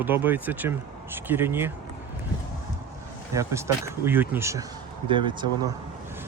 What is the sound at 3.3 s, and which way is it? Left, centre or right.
Speech, centre.